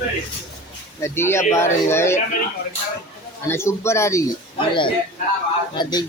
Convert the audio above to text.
இந்த டீயை பாருங்க. ஆனால் சூப்பராக இருக்கு. நல்ல.